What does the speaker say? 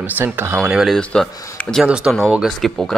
कहाँ होने वाली है दोस्तों? जी हाँ दोस्तों, 9 अगस्त की पोखरा।